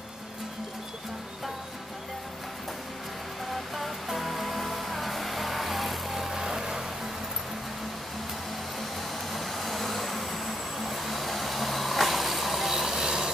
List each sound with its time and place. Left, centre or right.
3.7 s music: centre
6.4 s music: centre
8.7 s vehicle: centre